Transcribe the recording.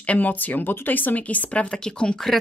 Emocjom, bo tutaj są jakieś sprawy takie konkretne.